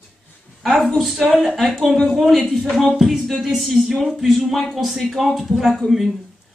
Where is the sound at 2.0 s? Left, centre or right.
Centre.